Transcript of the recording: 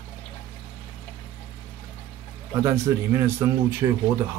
啊，但是里面的生物却活得好。